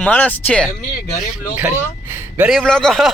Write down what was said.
માણસ છે. એમની ગરીબ લોકો. ગરીબ લોકો.